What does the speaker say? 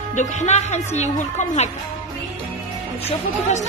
دوك حنا حنسيوه لكم هكا، شوفوا كيفاش.